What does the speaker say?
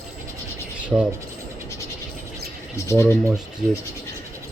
সব বড় মসজিদ।